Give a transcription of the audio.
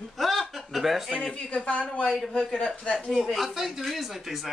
The best thing. And if you can find a way to hook it up to that TV. Well, I think there is, ain't these.